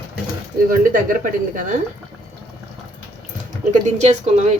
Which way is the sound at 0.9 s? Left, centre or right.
Right.